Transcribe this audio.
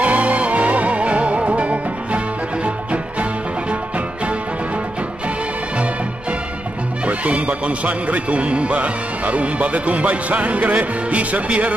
Retumba con sangre y tumba, tarumba de tumba y sangre, y se pierde.